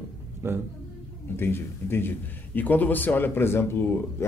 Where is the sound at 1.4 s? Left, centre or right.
Left.